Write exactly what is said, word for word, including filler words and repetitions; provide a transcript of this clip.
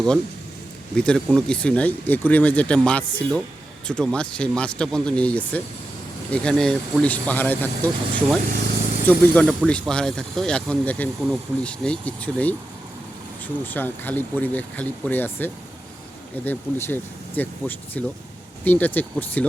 ভিতরে কোনো কিছুই নাই। একুরিয়ামে যেটা মাছ ছিল, ছোটো মাছ, সেই মাছটা পর্যন্ত নিয়ে গেছে। এখানে পুলিশ পাহারায় থাকতো সবসময়, চব্বিশ ঘন্টা পুলিশ পাহারায় থাকতো। এখন দেখেন কোনো পুলিশ নেই, কিচ্ছু নেই, সুসা খালি পরিবেশ, খালি পড়ে আছে। এদের পুলিশের চেকপোস্ট ছিল, তিনটা চেকপোস্ট ছিল।